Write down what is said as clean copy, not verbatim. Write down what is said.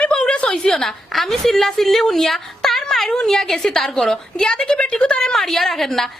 বউরে ছইছিও না। আমি চিল্লা চিল্লি হুনিয়া, তার মাইর হুনিয়া গেছি তার ঘরো। গিয়া দেখি বেটিগু তারে মারিয়া রাখের না।